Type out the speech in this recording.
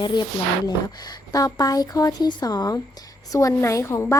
เรียบร้อยแล้ว ต่อไปข้อที่ 2 ส่วนไหนของบ้าน